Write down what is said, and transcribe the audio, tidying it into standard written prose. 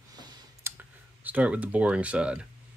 Start with the boring side.